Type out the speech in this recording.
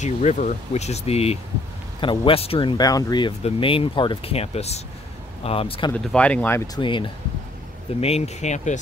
River, which is the kind of western boundary of the main part of campus. It's kind of the dividing line between the main campus.